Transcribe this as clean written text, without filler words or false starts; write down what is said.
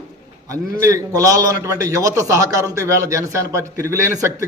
అన్ని కులాల్లో ఉన్నటువంటి యువత సహకారంతో ఈవేళ జనసేన పార్టీ తిరుగులేని శక్తి.